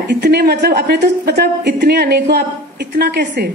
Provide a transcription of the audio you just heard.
इतने मतलब अपने तो मतलब इतने अनेकों, आप इतना कैसे?